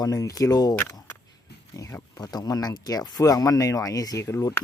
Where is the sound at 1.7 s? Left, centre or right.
Left.